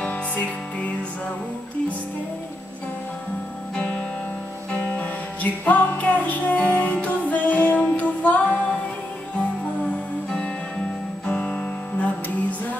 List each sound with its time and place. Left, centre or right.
0.0 s music: centre
3.7 s music: centre
11.2 s music: centre